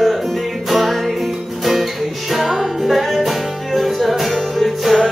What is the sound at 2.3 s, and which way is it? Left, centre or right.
Music, centre.